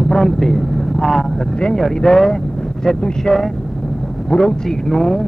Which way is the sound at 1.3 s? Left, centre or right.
Left.